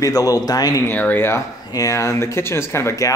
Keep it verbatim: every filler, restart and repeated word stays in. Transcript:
Be the little dining area, and the kitchen is kind of a galley.